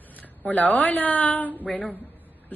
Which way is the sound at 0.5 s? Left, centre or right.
Left.